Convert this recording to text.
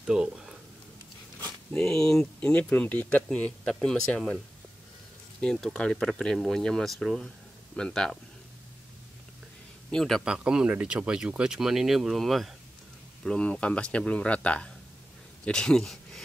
Tuh. Ini belum diikat nih, tapi masih aman. Ini untuk kaliper Brembo-nya Mas Bro, mantap. Ini udah pakem, udah dicoba juga, cuman ini belum kampasnya belum rata. Jadi ini.